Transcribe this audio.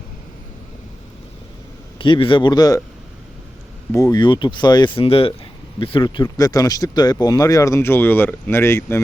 Ki bize burada bu YouTube sayesinde bir sürü Türk'le tanıştık da hep onlar yardımcı oluyorlar nereye gitmemiz.